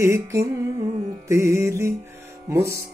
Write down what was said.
लेकिन तेरी।